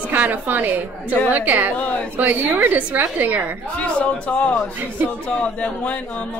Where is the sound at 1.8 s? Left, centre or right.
Left.